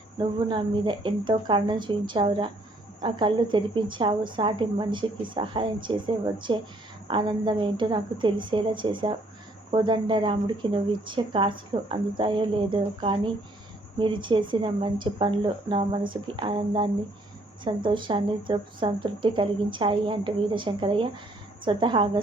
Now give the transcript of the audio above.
నువ్వు నా మీద ఎంతో కరుణ చూయించావురా. నా కళ్ళు తెరిపించావు. సాటి మనిషికి సహాయం చేస్తే వచ్చే ఆనందమేంటో నాకు తెలిసేలా చేశావు. కోదండరాముడికి నువ్విచ్చే కాసులు అందుతాయో లేదో కానీ మీరు చేసిన మంచి పనులు నా మనసుకి ఆనందాన్ని, సంతోషాన్ని, సంతృప్తి కలిగించాయి అంటూ వీరశంకరయ్య స్వతహాగా.